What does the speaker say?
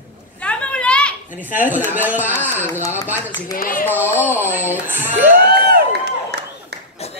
זה היה מעולה! אני חייבת לדבר על משהו. תודה רבה, תמשיכו עם המחמאות.